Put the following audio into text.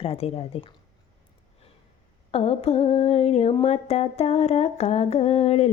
રાધે રાધે. અભણ માતા તારા કાગળ.